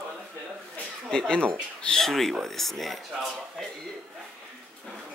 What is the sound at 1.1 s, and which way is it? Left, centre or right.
Speech, centre.